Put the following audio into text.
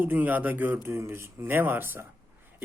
Dünyada gördüğümüz ne varsa.